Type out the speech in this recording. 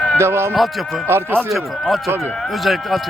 Devam. Altyapı, altyapı, Arkası yarın. altyapı. Tabii. Özellikle altyapı.